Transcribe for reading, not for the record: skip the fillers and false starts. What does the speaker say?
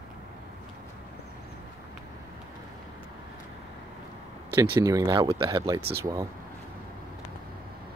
Continuing that with the headlights as well.